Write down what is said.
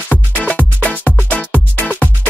(no speech)